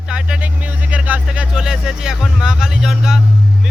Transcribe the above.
Titanic মিউজিকের কাছ থেকে চলে এসেছি এখন মা কালী জনকা।